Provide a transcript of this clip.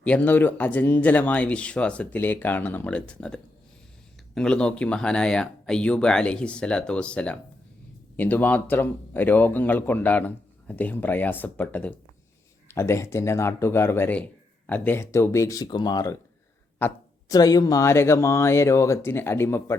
എന്നൊരു അചഞ്ചലമായ വിശ്വാസത്തിലേക്കാണ് നമ്മൾ എത്തുന്നത്. നിങ്ങൾ നോക്കി, മഹാനായ അയ്യൂബ് അലൈഹിസ്സലാത്തു വസ്സലാം എന്തുമാത്രം രോഗങ്ങൾ കൊണ്ടാണ് അദ്ദേഹം പ്രയാസപ്പെട്ടത്. അദ്ദേഹത്തിന്റെ നാട്ടുകാർ വരെ അദ്ദേഹത്തെ ഉപേക്ഷിക്കുമാറ് അത്രയും മാരകമായ രോഗത്തിന് അടിമപ്പെട്ട.